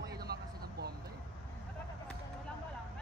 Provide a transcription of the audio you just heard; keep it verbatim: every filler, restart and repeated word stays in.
Okay naman kasi ng bomba eh. Walang wala.